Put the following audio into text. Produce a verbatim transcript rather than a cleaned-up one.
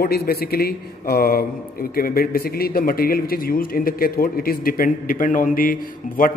Is basically uh, basically the material which is used in the cathode. It is depend depend on the what.